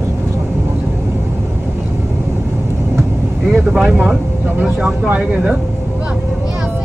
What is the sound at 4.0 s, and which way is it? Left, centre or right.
Speech, right.